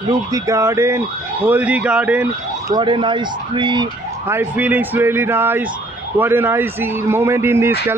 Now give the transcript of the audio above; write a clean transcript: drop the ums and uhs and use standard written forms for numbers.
Look the garden, whole the garden. What a nice tree. I feelings really nice. What a nice moment in this.